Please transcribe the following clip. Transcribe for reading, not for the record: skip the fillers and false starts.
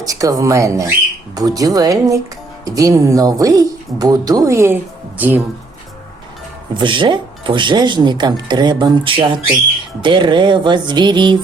Батько в мене будівельник, він новий будує дім. Вже пожежникам треба мчати, дерева, звірів.